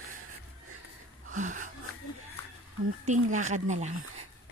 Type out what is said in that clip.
Unting lakad na lang.